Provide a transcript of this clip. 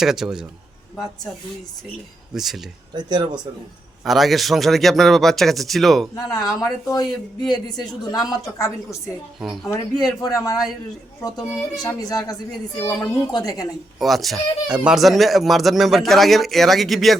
কাচ্চা কয়জন? বাচ্চা দুই ছেলে। দুই ছেলে। প্রায় 13 বছর। আর আগের সংসারে কি আপনার বাচ্চা কাচ্চা ছিল? না না, আমারে তো এই বিয়ে দিছে শুধু নামমাত্র কাবিন করছে। আমার বিয়ের পরে আমার প্রথম স্বামী যার কাছে বিয়ে দিছে ও আমার মুখও দেখে নাই। ও আচ্ছা। আর মারজান মেম্বার কি এর আগে কি বিয়ে?